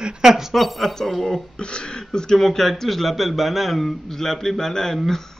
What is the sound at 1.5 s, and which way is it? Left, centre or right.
Speech, left.